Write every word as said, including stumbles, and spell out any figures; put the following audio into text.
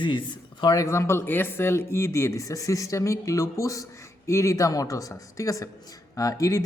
For example S L E দিয়ে দিছে, systemic লুপুস ইরিথামাটোসাস, ঠিক আছে? ইরি।